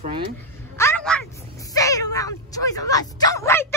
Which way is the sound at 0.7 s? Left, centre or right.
Centre.